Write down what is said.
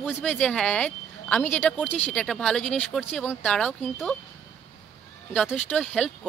বুঝবে যে হ্যাঁ, আমি যেটা করছি সেটা একটা ভালো জিনিস করছি এবং তারাও কিন্তু যথেষ্ট হেল্প।